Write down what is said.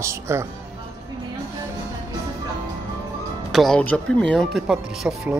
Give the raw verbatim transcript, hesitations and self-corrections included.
É. Cláudia Pimenta e Patrícia Franco. Cláudia Pimenta e Patrícia Franco.